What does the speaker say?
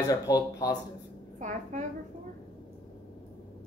Are positive. 5 pi over 4?